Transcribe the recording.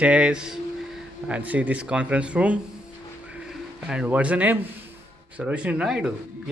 Chairs and see this conference room. And what's the name? Sarojini Naidu.